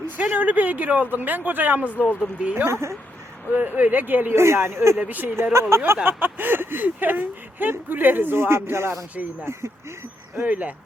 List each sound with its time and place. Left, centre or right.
0.2 s speech: right
1.9 s speech: left
2.4 s speech: right
4.4 s speech: right
4.9 s speech: right
5.4 s speech: right
6.1 s speech: right
8.4 s speech: right
10.4 s speech: right